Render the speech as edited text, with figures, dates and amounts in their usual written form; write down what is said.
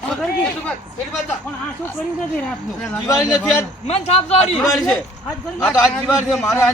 પણ આ શું કર્યું નથી રાતનું? દિવાળી નથી આજ. મન થાપ સોરી. દિવાળી છે. આજ કરી. આ તો આજ દિવાળી છે મારે.